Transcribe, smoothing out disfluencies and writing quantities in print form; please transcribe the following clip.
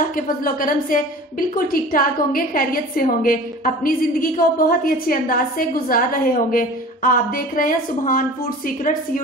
के फजल करम से बिल्कुल ठीक ठाक होंगे, खैरियत से होंगे, अपनी जिंदगी को बहुत ही अच्छे अंदाज से गुजार रहे होंगे। आप देख रहे हैं सुबहान फूड सीक्रेट्स।